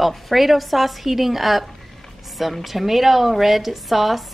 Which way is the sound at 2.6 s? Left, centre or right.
Centre.